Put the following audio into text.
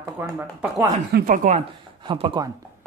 पकवान पकवान पकवान, हाँ पकवान।